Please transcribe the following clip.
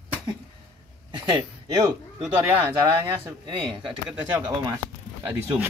Yuk, tutorial caranya ini agak deket aja nggak apa Mas, agak di zoom.